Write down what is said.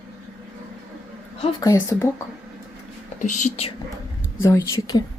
Гавкає собака. Подождіть, зайчики.